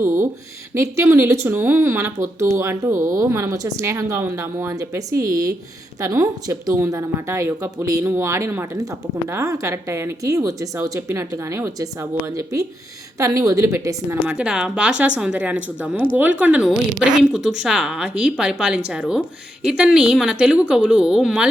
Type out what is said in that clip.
నిత్యము నిలుచును మన పొత్తు అంటూ మనం వచ్చే స్నేహంగా ఉందాము అని చెప్పేసి తను చెప్తూ ఉందన్నమాట. ఈ యొక్క పులి నువ్వు ఆడిన మాటని తప్పకుండా కరెక్ట్ టయానికి వచ్చేసావు, చెప్పినట్టుగానే వచ్చేసావు అని చెప్పి తన్ని వదిలిపెట్టేసింది అనమాట. ఇక్కడ భాషా సౌందర్యాన్ని చూద్దాము. గోల్కొండను ఇబ్రహీం కుతుబ్ షాహీ పరిపాలించారు. ఇతన్ని మన తెలుగు కవులు.